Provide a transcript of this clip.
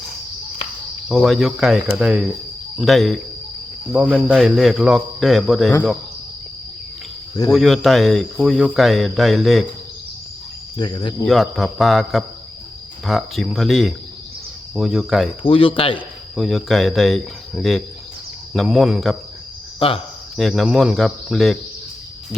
เพราะว่าอยู่ใกล้ก็ได้ บ่แม่นได้เลขล็อกเด้ บ่ได้ล็อก ผู้อยู่ใต้ ผู้อยู่ใกล้ได้เลข เลขอะไรปู่ ยอดผ้าป่ากับพระฉิมพลี ผู้อยู่ใกล้ ผู้อยู่ใกล้ ผู้อยู่ใกล้ได้เลขน้ำมนต์กับ เลขน้ำมนต์กับเลข